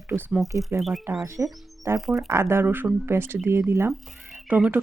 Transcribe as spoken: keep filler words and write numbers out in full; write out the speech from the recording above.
একটু স্মোকি ফ্লেভারটা আসে। তারপর আদা রসুন পেস্ট দিয়ে দিলাম। টমেটো।